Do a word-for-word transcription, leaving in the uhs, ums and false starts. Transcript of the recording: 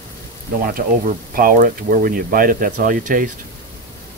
Don't want it to overpower it to where when you bite it, that's all you taste.